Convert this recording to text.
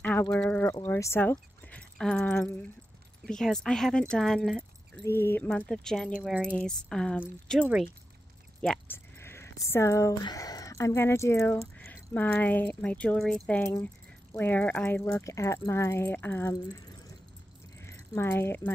Hour or so, because I haven't done the month of January's jewelry yet. So I'm gonna do my jewelry thing where I look at my